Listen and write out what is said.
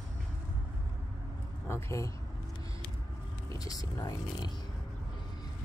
Okay. You're just ignoring me.